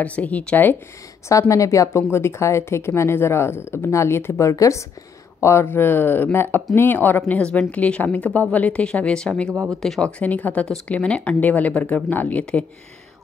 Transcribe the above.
से ही चाय। साथ मैंने भी आप लोगों को दिखाए थे कि मैंने ज़रा बना लिए थे बर्गर्स, और मैं अपने और अपने हस्बैंड के लिए शामी कबाब वाले थे। शावेज़ शामी कबाब उतने शौक़ से नहीं खाता, तो उसके लिए मैंने अंडे वाले बर्गर बना लिए थे।